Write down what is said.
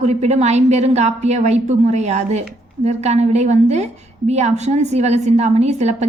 குறிப்பிடும் ஐம்பெருங்காப்பிய வைப்பு முறையாது? இதற்கான விடை வந்து பி ஆப்ஷன் சீவக சிந்தாமணி,.